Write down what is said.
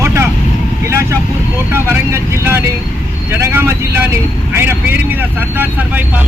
కోట, ఖిలాషాపూర్ కోట వరంగల్ జిల్లాని, జనగామ జిల్లాని ఆయన పేరు మీద సర్దార్ సర్వాయి.